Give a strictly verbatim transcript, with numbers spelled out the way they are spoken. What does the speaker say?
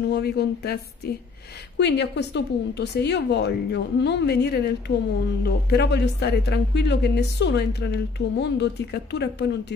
Nuovi contesti. Quindi a questo punto, se io voglio non venire nel tuo mondo, però voglio stare tranquillo che nessuno entra nel tuo mondo, ti cattura e poi non ti